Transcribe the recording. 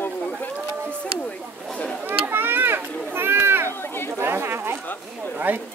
Hay.